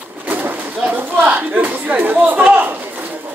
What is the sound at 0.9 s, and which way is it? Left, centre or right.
Speech, right.